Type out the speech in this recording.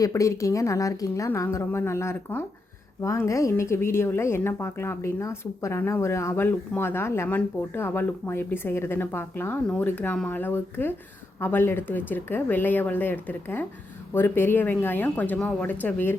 எப்படி இருக்கீங்க? நல்லா இருக்கீங்களா? நாங்கள் ரொம்ப நல்லா இருக்கோம். வாங்க, இன்றைக்கி வீடியோவில் என்ன பார்க்கலாம் அப்படின்னா, சூப்பரான ஒரு அவல் உப்புமா தான். லெமன் போட்டு அவல் உப்புமா எப்படி செய்கிறதுன்னு பார்க்கலாம். 100 கிராம் அளவுக்கு அவல் எடுத்து வச்சுருக்கேன். வெள்ளை அவல் தான் எடுத்திருக்கேன். ஒரு பெரிய வெங்காயம், கொஞ்சமாக உடச்ச வேர்.